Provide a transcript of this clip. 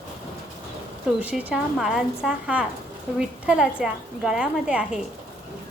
तुळशीच्या माळांचा हार विठ्ठलाच्या गळ्यामध्ये आहे.